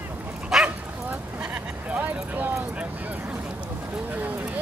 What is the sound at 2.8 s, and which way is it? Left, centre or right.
Dog, centre.